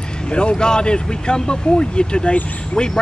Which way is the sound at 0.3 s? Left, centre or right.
Left.